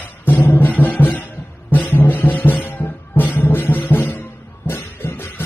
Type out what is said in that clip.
(no speech)